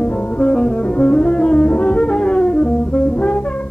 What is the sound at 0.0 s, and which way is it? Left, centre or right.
Music, left.